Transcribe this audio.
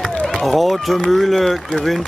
Rote Mühle gewinnt.